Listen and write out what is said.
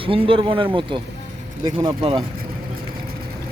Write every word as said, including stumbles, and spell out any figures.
সুন্দরবনের মতো দেখুন আপনারা।